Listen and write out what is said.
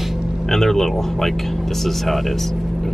And they're little, like this is how it is.